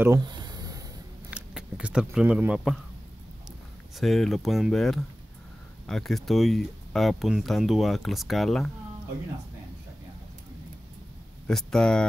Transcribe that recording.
Aquí está el primer mapa. Se lo pueden ver. Aquí estoy apuntando a Tlaxcala. Esta